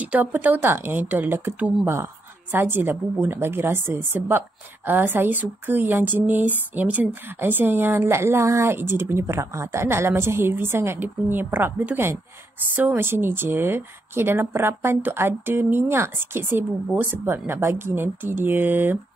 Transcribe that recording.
Itu apa tahu tak? Yang itu adalah ketumbar. Sajalah bubuh nak bagi rasa. Sebab saya suka yang jenis yang macam yang light-light je dia punya perap. Ha, tak naklah macam heavy sangat dia punya perap dia tu kan. So macam ni je. Okay, dalam perapan tu ada minyak sikit saya bubuh sebab nak bagi nanti dia.